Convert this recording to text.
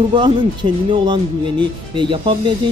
Kurbağanın kendine olan güveni ve yapabileceğine